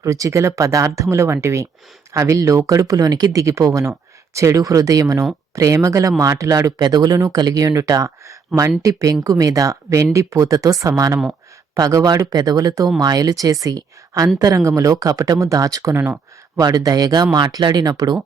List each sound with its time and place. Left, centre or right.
0.0 s speech: right
16.6 s speech: right
17.3 s speech: right